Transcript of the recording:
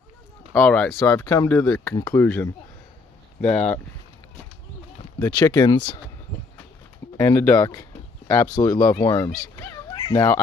All right, so I've come to the conclusion that the chickens and the duck absolutely love worms. Now,